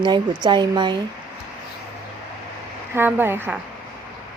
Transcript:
ในหัวใจไหม ห้าใบค่ะ